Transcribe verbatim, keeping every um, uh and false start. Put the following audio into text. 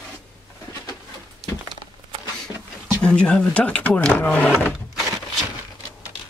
And you have a duck put here on the.